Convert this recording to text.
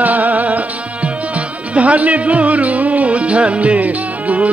धन गुरु धन गुरु।